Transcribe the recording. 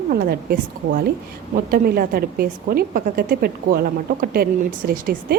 అలా తడిపేసుకోవాలి. మొత్తం ఇలా తడిపేసుకొని పక్కకైతే పెట్టుకోవాలన్నమాట. ఒక 10 మినిట్స్ రెస్ట్ ఇస్తే.